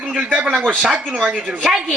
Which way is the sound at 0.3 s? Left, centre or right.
Right.